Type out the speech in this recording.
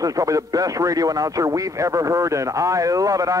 Is probably the best radio announcer we've ever heard, and I love it. I